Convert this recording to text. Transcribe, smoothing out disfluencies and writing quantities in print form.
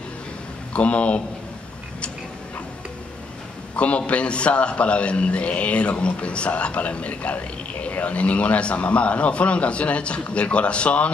Como pensadas para vender o como pensadas para el mercadeo, ni ninguna de esas mamadas, no, fueron canciones hechas del corazón.